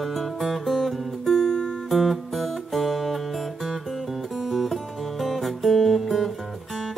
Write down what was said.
(no speech)